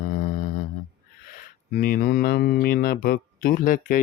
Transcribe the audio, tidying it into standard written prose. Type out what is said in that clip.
నిన్ను నమ్మిన భక్తులకై.